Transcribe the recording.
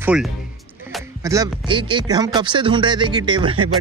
Full. मतलब एक हम कब से ढूंढ रहे थे कि टेबल है, बट।